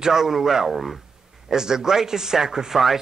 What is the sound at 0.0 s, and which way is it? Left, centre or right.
Speech, centre.